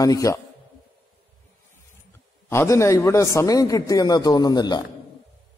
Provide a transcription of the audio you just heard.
ധ്യാനിക്കാം. അതിന് ഇവിടെ സമയം കിട്ടിയെന്ന് തോന്നുന്നില്ല.